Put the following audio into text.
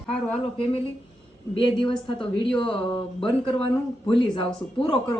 સારું હાલો ફેમિલી, 2 દિવસ થતો વિડીયો બંધ કરવાનું ભૂલી જાઉં છું, પૂરો કરવા.